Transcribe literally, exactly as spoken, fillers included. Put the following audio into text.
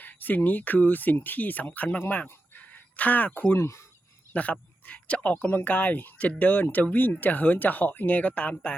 สิ่งนี้คือสิ่งที่สำคัญมากๆ ถ้าคุณ นะครับ จะออกกำลังกาย จะเดิน จะวิ่ง จะเหิน จะเหาะยังไงก็ตามแต่